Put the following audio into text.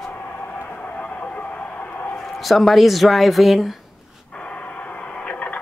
Somebody's driving.